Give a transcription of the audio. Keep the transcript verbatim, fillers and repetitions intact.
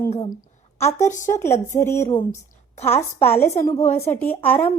संगम. आकर्षक luxury rooms, खास palace अनुभवासाठी आराम.